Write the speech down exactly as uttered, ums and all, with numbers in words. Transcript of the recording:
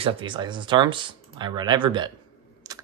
Accept these license terms. I read every bit.